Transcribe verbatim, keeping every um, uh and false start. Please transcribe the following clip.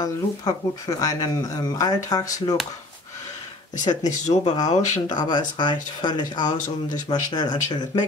Super gut für einen ähm, Alltagslook. Ist jetzt nicht so berauschend, aber es reicht völlig aus, um sich mal schnell ein schönes Make-up